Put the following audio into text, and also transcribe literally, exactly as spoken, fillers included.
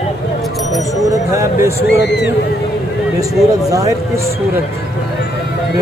बेसूरत है, बेसूरत थी, बेसूरत ज़ाहिर इस सूरत थी।